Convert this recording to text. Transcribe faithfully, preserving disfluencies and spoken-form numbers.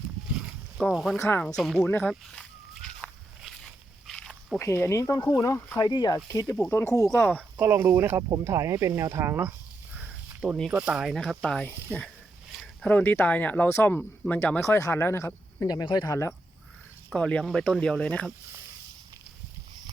ก็ค่อนข้างสมบูรณ์นะครับ โอเค อันนี้ต้นคู่เนาะใครที่อยากคิดจะปลูกต้นคู่ก็ก็ลองดูนะครับ ผมถ่ายให้เป็นแนวทางเนาะ ต้นนี้ก็ตายนะครับตายเนี่ย ถ้าต้นที่ตายเนี่ยเราซ่อมมันจะไม่ค่อยทันแล้วนะครับ มันจะไม่ค่อยทันแล้ว ก็เลี้ยงไปต้นเดียวเลยนะครับ